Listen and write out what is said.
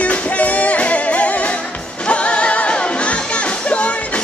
You can. Oh, I got a story.